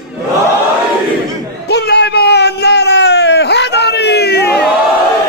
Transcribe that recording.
کل ایمان نعرہ حیدری۔